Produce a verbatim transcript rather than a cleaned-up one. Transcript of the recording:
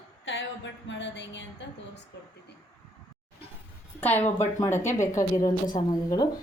ಕಾಯಿ ಒಬ್ಬಟ್ಟು ಮಾಡೋದು ಹೆಂಗೆ ಅಂತ ತೋರಿಸ್ಕೊಡ್ತೀನಿ. ಕಾಯಿ ಒಬ್ಬಟ್ಟು ಮಾಡೋಕ್ಕೆ ಬೇಕಾಗಿರುವಂಥ ಸಾಮಗ್ರಿಗಳು.